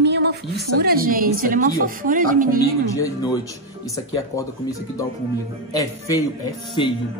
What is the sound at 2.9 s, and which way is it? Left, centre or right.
Speech, centre.